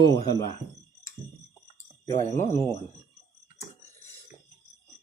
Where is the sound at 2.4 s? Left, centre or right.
Left.